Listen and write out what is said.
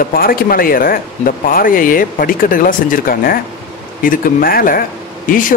இந்த பாறைக்கு மேலே ஏற இந்த பாறையையே படிக்கட்டுகளாக செஞ்சுருக்காங்க. இதுக்கு மேலே ஈஸ்வர.